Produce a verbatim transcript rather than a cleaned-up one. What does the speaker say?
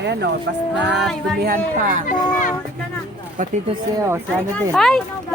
Ayan o, basta dumihan pa. Pati to si, oh, si ano din. Ay!